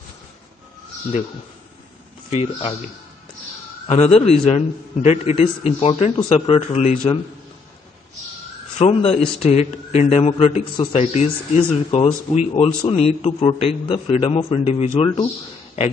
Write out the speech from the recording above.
देखो फिर आगे, another reason that it is important to separate religion from the state in democratic societies is because we also need to protect the freedom of individual to